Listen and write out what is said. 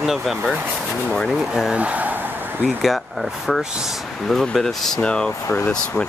November in the morning, and we got our first little bit of snow for this winter.